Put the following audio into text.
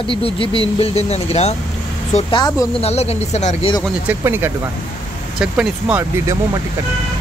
32 GB இன்பில்டுன்னு நினைக்கிறேன். So tape வந்து நல்ல கண்டிஷனாக இருக்குது. இதை கொஞ்சம் செக் பண்ணி காட்டுவேன். செக் பண்ணி சும்மா இப்படி டெமோ மட்டும் காட்டுவேன்.